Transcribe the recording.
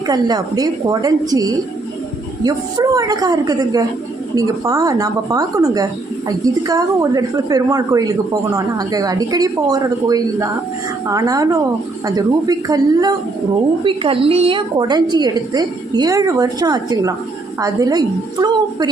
கல்லை அப்படியே குடஞ்சி எவ்வளோ அழகாக இருக்குதுங்க. நீங்கள் நாம் பார்க்கணுங்க. இதுக்காக ஒரு தடவை பெருமாள் கோயிலுக்கு போகணும். நாங்கள் அடிக்கடி போகிறது கோயில் தான். ஆனாலும் அந்த ரூபி கல்லையே குடஞ்சி எடுத்து 7 வருஷம் ஆச்சுங்களாம். அதில் இவ்வளோ பெரிய.